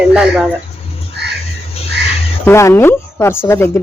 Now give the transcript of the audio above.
ఎండాలి బాగా. ఇలా అన్ని వరుసగా దగ్గర.